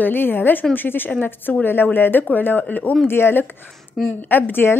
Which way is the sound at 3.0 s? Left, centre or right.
Left.